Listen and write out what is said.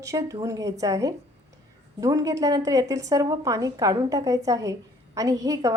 धुवून घ्यायचं आहे. धुवून घेतल्यानंतर यातील सर्व पाणी काढून टाकायचं आहे आणि हे गवार.